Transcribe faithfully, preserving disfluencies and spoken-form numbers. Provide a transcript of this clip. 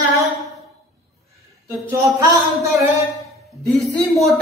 है? तो चौथा अंतर है डीसी मोटर।